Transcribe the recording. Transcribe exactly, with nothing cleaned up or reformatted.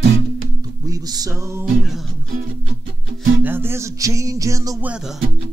But we were so young. Now there's a change in the weather.